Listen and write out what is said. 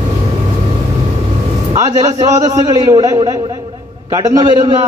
ആ ജലസ്രോതസ്സുകളിലൂടെ കടന്നു വരുന്ന